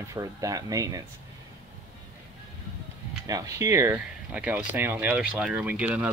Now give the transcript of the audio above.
For that maintenance. Now here, like I was saying on the other slider, we can get another.